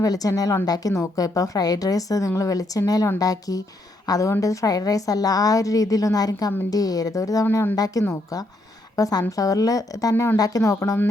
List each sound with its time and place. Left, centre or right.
0.0 s a woman's voice: left